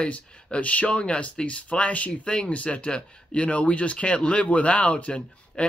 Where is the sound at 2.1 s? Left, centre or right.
Left.